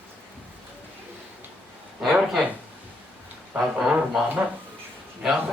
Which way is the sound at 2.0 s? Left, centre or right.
Centre.